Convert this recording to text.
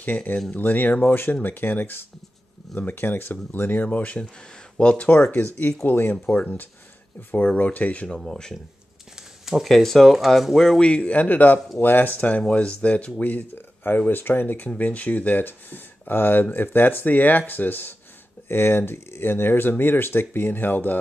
in linear motion, mechanics, the mechanics of linear motion. Well, torque is equally important for rotational motion. Okay, so where we ended up last time was that I was trying to convince you that if that's the axis and there's a meter stick being held up,